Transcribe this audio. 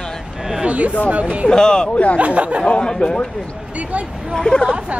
What are you smoking? Oh, my bad. They like threw all the logs out.